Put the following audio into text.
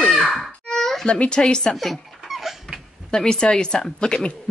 Let me tell you something. Let me tell you something. Look at me.